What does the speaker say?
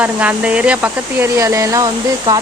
பாருங்க, அந்த ஏரியா பக்கத்து ஏரியாலெல்லாம் வந்து.